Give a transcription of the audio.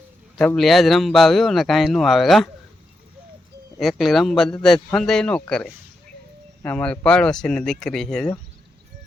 ઢબલી આજ રમવા આવ્યો ને કાંઈ ન આવે કા, એકલી રમવા દેતા ફંદાઈ ન કરે. અમારી પાડોશીની દીકરી છે જો.